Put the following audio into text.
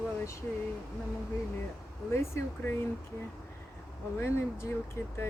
Бувала ще й на могилі Лесі Українки, Олени Бджілки та